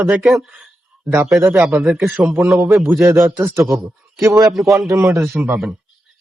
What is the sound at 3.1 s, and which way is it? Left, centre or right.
Speech, centre.